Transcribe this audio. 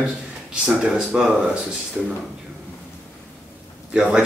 Qui ne s'intéressent pas à ce système-là. Et à vrai